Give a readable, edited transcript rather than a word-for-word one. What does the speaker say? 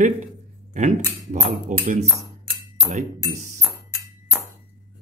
And valve opens like this.